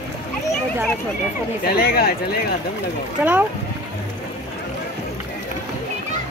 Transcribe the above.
वो ज़्यादा छोटे, उसको नहीं। चलेगा चलेगा, दम लगाओ। चलाओ।